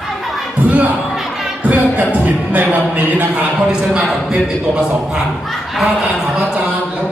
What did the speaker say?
เพื่อกฐินในวันนี้นะคะเพราะดิฉันมากับเต้นติดตัวมา2,000ถ้าอาจารย์ถามอาจารย์แล้ว